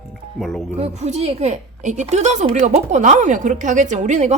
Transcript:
말라고 그 굳이 이게 뜯어서 우리가 먹고 남으면 그렇게 하겠지. 우리는 이거.